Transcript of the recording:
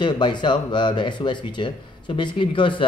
By itself, the SOS feature. So basically, because